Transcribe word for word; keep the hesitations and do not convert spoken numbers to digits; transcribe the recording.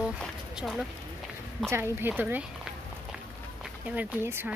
চলো যাই ভেতরে, এবার গিয়ে স্নান।